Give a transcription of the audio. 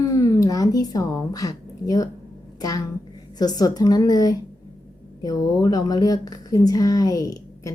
ร้านที่สองผักเยอะจังสดๆทั้งนั้นเลย เดี๋ยวเรามาเลือกขึ้นช่ายกัน。